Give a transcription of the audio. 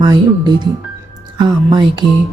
అమ్మాయి ఉండేది. ఆ అమ్మాయికి